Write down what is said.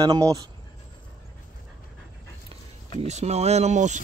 Animals? Do you smell animals?